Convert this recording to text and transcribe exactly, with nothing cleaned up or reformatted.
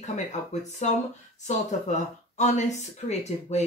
Coming up with some sort of a honest, creative way.